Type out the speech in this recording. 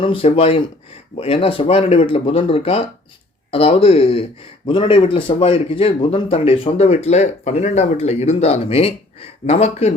செவ்வாயும், ஏன்னா செவ்வாயினுடைய வீட்டில் புதன் இருக்கான். அதாவது புதனுடைய வீட்டில் செவ்வாய் இருக்குச்சு, புதன் தன்னுடைய சொந்த வீட்டில் 12ஆம் வீட்டில் இருந்தாலுமே நமக்கு